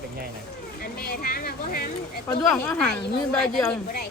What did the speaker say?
อันแม่ถามว่าบ่ห้ำ ปลาด้วงอาหารมีใบเดียว บ่ได้